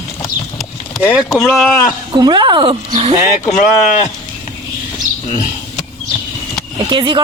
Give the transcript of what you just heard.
এ কুমড়া। কুমড়ো? হ্যাঁ, কুমড়া। কেজি।